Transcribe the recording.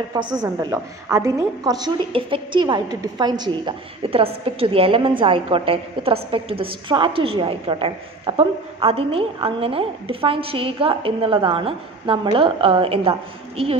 Process ഉണ്ടല്ലോ, അതിനെ കുറച്ചുകൂടി എഫക്റ്റീവായിട്ട് ഡിഫൈൻ ചെയ്യുക, with respect to the elements ആയിക്കോട്ടെ, with respect to the strategy ആയിക്കോട്ടെ. അപ്പം അതിനെ അങ്ങനെ ഡിഫൈൻ ചെയ്യുക എന്നുള്ളതാണ് നമ്മൾ എന്താ ഈ.